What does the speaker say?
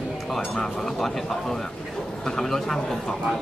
อร่อยมากแล้วก็ซอสเห็ดทรัฟเฟิลเนี่ยมันทำให้รสชาติมันกลมกล่อม